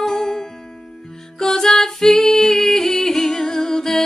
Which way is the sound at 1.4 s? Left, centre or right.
Centre.